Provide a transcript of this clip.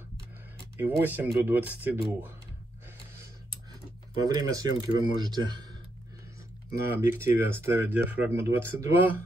и 8 до 22. Во время съемки вы можете на объективе оставить диафрагму 22.